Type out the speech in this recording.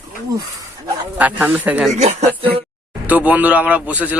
58 second. তো বন্ধুরা, আমরা বসেছিলাম।